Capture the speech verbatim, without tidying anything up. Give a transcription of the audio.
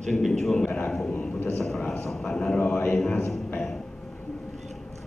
ซึ่งเป็นช่วงมกราคมพุทธศักราช สองพันห้าร้อยห้าสิบแปด